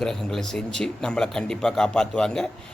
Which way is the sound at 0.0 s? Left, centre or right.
Centre.